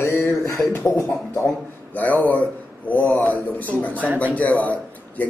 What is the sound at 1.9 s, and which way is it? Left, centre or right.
A man's voice, left.